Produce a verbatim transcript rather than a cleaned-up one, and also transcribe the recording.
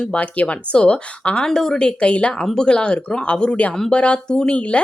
பாக்கியவான். ஸோ ஆண்டவருடைய கையில அம்புகளாக இருக்கிறோம். அவருடைய அம்பரா தூணியில.